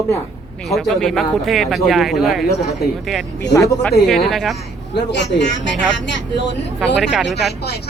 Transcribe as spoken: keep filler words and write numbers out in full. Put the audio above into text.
เนี่ย นี่แล้วก็มีมัคคุเทศก์บรรยายด้วย เป็นเรื่องปกติ มัคคุเทศก์มี เป็นเรื่องปกติ มัคคุเทศก์ด้วยนะครับ เรื่องปกติ อย่างน้ำแม่น้ำเนี่ยล้น ฟังบรรยากาศดูครับ ปล่อย